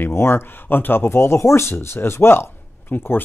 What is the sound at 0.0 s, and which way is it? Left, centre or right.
Speech, left.